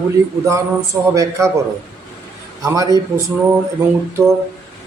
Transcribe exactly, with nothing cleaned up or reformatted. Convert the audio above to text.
উদাহরণসহ ব্যাখ্যা করো। আমার এই প্রশ্ন এবং উত্তর।